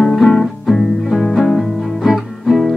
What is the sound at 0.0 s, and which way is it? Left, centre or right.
Music, centre.